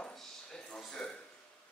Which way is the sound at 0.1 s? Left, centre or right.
Centre.